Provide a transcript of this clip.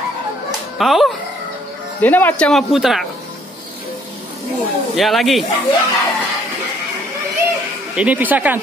Au? Dena macam Putra. Ya, lagi. Ini pisahkan.